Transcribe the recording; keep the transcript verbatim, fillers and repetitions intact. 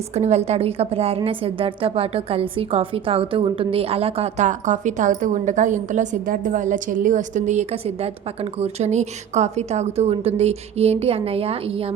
తీసుకుని వెళ్తాడు. ఇక ప్రేరణ సిద్ధార్థ్తో పాటు కలిసి కాఫీ తాగుతూ ఉంటుంది. అలా కాఫీ తాగుతూ ఉండగా ఇంతలో సిద్ధార్థ్ వాళ్ళ చెల్లి వస్తుంది. ఇక సిద్ధార్థ్ పక్కన కూర్చొని కాఫీ తాగుతూ ఉంటుంది. ఏంటి అన్నయ్య ఈ?